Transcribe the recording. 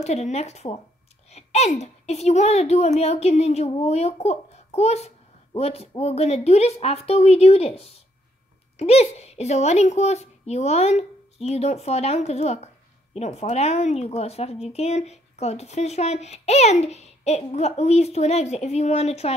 To the next floor. And if you want to do American Ninja Warrior course, we're going to do this after we do this. This is a running course. You run, you don't fall down, because look, you don't fall down, you go as fast as you can, go to the finish line, and it leads to an exit if you want to try.